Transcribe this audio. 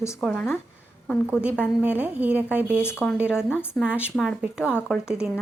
ಕುದಿಸ್ಕೊಳ್ಳೋಣ. ಒಂದು ಕುದಿ ಬಂದಮೇಲೆ ಹೀರೆಕಾಯಿ ಬೇಯಿಸ್ಕೊಂಡಿರೋದನ್ನ ಸ್ಮ್ಯಾಶ್ ಮಾಡಿಬಿಟ್ಟು ಹಾಕ್ಕೊಳ್ತಿದ್ದೀನಿ.